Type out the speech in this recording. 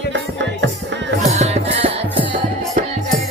(no speech)